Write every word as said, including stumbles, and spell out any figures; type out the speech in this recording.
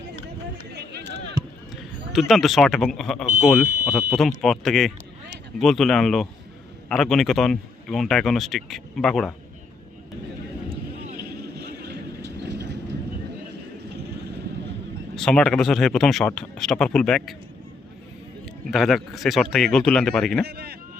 দুর্দান্ত শট এবং গোল, অর্থাৎ প্রথম পর থেকে গোল তুলে আনলো আরোগ্য নিকেতন এবং ডায়াগনস্টিক বাঁকুড়া। সম্রাট একাদশের হয়ে প্রথম shot, stopper full back. দেখা যাক সেই শট থেকে গোল তুলে আনতে পারে কিনা।